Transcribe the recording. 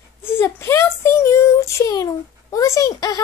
This is a healthy new channel. Well, this ain't a